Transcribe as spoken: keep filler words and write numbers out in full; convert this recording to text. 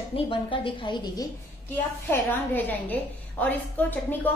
चटनी बनकर दिखाई देगी कि आप हैरान रह जाएंगे। और इसको चटनी को।